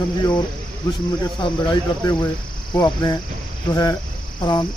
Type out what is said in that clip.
समझी और दुश्मन के साथ लड़ाई करते हुए वो अपने जो है प्राण।